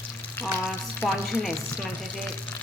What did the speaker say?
स्पॉन्जीनेस म्हणजे जे.